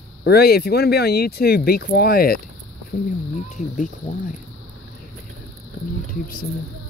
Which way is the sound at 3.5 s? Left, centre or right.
Left.